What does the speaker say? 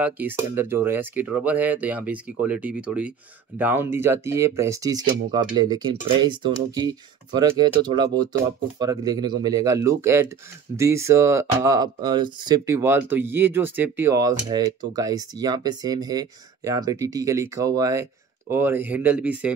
कि इसके अंदर जो रेस किट रबर है तो यहाँ पे इसकी क्वालिटी भी थोड़ी डाउन दी जाती है प्रेस्टीज के मुकाबले, लेकिन प्राइस दोनों की फ़र्क है तो थोड़ा बहुत तो आपको फ़र्क देखने को मिलेगा। Look at this safety valve, तो ये जो सेफ्टी वाल्व है तो गाइस यहाँ पे सेम है, यहाँ पे टीटी का लिखा हुआ है और हैंडल भी सेम।